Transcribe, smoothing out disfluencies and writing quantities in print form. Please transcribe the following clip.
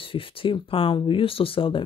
15 pounds. We used to sell them.